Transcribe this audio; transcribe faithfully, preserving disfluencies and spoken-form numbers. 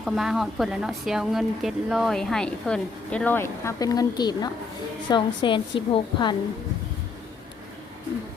ก็มาฮอดเพิ่นแล้วเนาะเสียเงินเจ็ดร้อยให้เพิ่นเจ็ดร้อยถ้าเป็นเงินกีบเนาะสองแสนสิบหกพัน.